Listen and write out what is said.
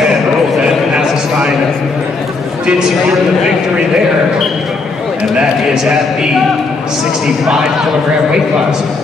And Roldan Asselstine did secure the victory there. And that is at the 65 kilogram weight class.